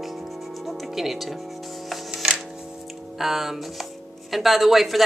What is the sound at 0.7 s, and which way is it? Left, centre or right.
Music, centre.